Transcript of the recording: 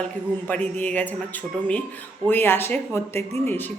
কালকে ঘুম পাড়িয়ে দিয়ে গেছে আমার ছোটো মেয়ে, ওই আসে প্রত্যেক দিন এসে।